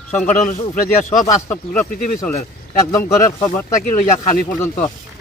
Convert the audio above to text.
সংগঠনের উপরে দিয়া সব আস্ত পুরো পৃথিবী চলে, একদম ঘরের খবর থাকি লইয়া খানি পর্যন্ত।